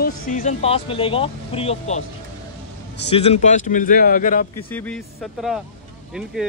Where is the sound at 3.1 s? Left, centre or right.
Centre.